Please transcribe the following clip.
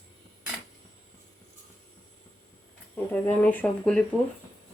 এভাবে আমি সবগুলি পুর।